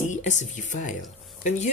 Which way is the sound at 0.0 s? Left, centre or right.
Left.